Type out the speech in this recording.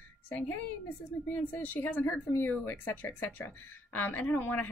saying, hey, Mrs. McMahan says she hasn't heard from you, etc., etc. And I don't want to